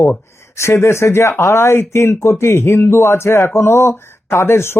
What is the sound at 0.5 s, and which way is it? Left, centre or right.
Speech, left.